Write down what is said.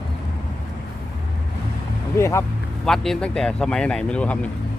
หลวงพี่ครับ วัดนี้ตั้งแต่สมัยไหนไม่รู้ครับเนี่ย